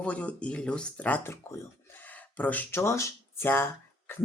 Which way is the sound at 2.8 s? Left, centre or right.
Left.